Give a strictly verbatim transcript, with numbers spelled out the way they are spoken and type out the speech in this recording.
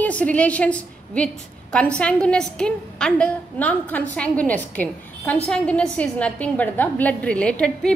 Relations with consanguineous kin and non-consanguineous kin. Consanguineous is nothing but the blood related people.